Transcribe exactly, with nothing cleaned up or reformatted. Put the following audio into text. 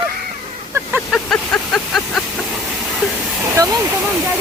Tamam tamam gel.